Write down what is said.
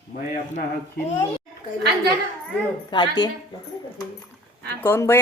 मैं अपना हक छीन लूं. काय ते? कोण बाई?